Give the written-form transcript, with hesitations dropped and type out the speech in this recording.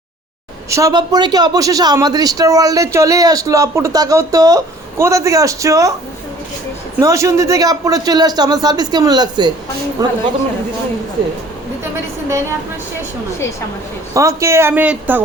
সব আপুরে কি অবশেষে আমাদের স্টার ওয়ার্ল্ডে চলে আসলো। আপুটা তাকাও তো, কোথা থেকে আসছো? নরসিংদী থেকে আপুরা চলে আসছে। আমার সার্ভিস কেমন লাগছে? ওনাকে প্রথম মেডিসিন দিতে দিচ্ছে? দ্বিতীয় মেডিসিন দেয়নি, আপনার শেষ? শেষ, আমার শেষ। ওকে, আমি থাকো।